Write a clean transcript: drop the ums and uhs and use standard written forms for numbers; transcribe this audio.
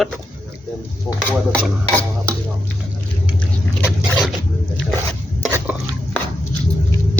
เป็นพวกครัวด้วยปัญหาครับพี่น้อง